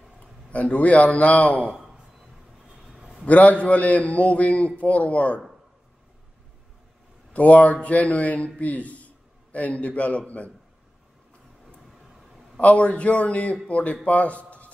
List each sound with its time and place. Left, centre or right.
0.5 s a man's voice: left
3.3 s a man's voice: left
7.3 s a man's voice: left
12.5 s a man's voice: left